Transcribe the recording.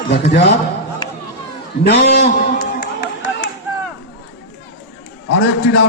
দেখা যাক, নো, আরেকটি রান।